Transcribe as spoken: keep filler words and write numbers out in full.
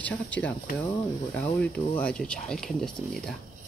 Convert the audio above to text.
차갑지도 않고요. 그리고 라울도 아주 잘 견뎠습니다.